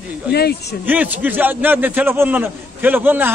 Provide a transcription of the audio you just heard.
Nə üçün? Heç bir nə telefonla.